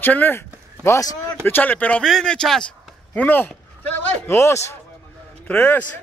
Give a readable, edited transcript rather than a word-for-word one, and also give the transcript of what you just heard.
Échenle, vas, échale, pero bien hechas. 1, 2, 3.